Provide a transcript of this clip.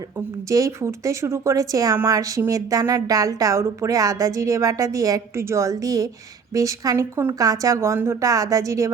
যেই ফুটতে শুরু করেছে আমার শিমের দানার ডালটা, ওর উপরে আদা জিরে বাটা দিয়ে একটু জল দিয়ে বেশ খানিকক্ষণ কাঁচা গন্ধটা আদা জিরে।